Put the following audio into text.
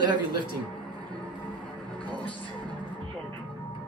Heavy lifting. Ghost.